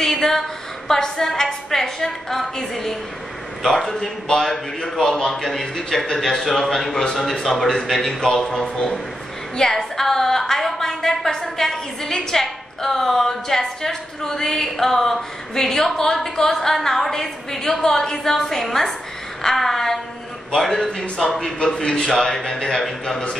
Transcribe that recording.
See the person expression easily. Don't you think by video call one can easily check the gesture of any person if somebody is making call from phone? Yes, I opine that person can easily check gestures through the video call because nowadays video call is famous. And why do you think some people feel shy when they're having conversation?